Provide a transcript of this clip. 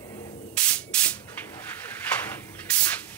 (no speech)